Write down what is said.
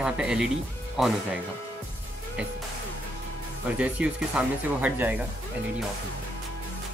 यहाँ पे LED on हो जाएगा ऐसे, और जैसे ही उसके सामने से वो हट जाएगा LED of हो जाएगा।